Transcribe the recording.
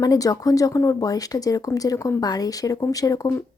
মানে যখন যখন ওর বয়সটা যেরকম যেরকম বাড়ে সেরকম সেরকম।